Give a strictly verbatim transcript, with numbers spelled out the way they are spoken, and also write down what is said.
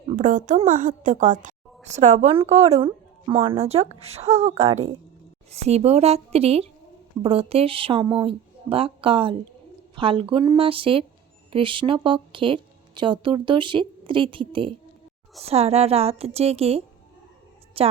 ব্রত মাহাত্ম্য কথা শ্রবণ করুন মনোযোগ সহকারে। শিবরাত্রির ব্রতের সময় বা কাল ফাল্গুন মাসের কৃষ্ণপক্ষের চতুর্দশী তিথিতে। সারা রাত জেগে।